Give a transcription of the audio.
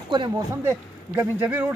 ښکلی موسم دی، ګبینجبې روډ.